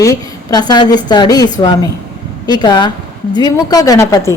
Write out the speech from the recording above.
ప్రసాదిస్తాడు ఈ స్వామి. ఇక ద్విముఖ గణపతి.